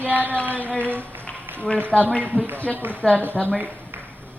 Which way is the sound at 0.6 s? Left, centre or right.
Left.